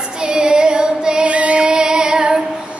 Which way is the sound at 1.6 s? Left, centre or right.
Right.